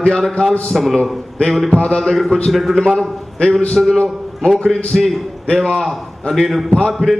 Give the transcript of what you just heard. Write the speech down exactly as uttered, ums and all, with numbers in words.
మధ్యాహ్న కాల సమయంలో దేవుని పాదాల దగ్గరికి వచ్చినటువంటి మనం దేవుని సన్నిధిలో మోకరించి, దేవా, నేను పాపిని.